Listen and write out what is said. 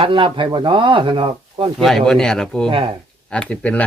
หัสลับให้บ่เนาะสนอกความคิด ไว้บ่แน่ล่ะปู่ เออ อาจจะเป็นร